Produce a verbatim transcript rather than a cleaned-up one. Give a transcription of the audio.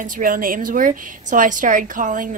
Real names were, so I started calling